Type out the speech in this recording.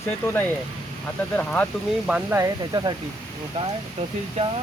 विषय तो नाही आहे. आता जर हा तुम्ही बांधला आहे त्याच्यासाठी काय तहसीलच्या.